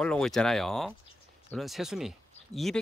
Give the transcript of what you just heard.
올라오고 있잖아요. 이런 새순이 200.